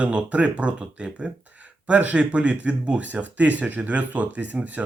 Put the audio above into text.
Три прототипи. Перший політ відбувся в 1980.